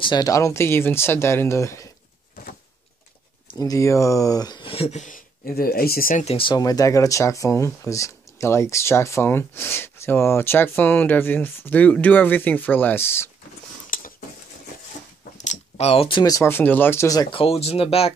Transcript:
Said I don't think he even said that in the HSN thing. So my dad got a TracFone because he likes TracFone. So TracFone, do everything for less. Ultimate Smartphone Deluxe. There's like codes in the back.